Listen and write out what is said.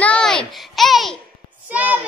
9, 8, 7.